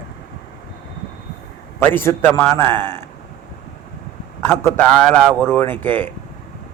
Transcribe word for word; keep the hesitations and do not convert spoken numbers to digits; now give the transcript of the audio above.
பரிசுத்தமான ஹக்கு தஆலா ஒருவனுக்கே.